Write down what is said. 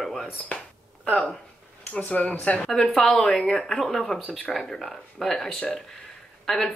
It was. Oh, that's what I was gonna say. I've been following, I don't know if I'm subscribed or not, but I should. I've been